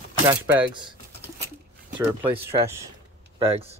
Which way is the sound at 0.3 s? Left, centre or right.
Centre.